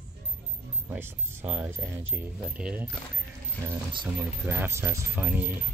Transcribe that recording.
Like size, energy right here. And some more graphs that's funny.